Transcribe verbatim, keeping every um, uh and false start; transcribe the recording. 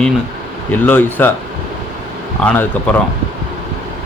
மீன் yellow இஸாக ஆனதுக்கப்புறம்.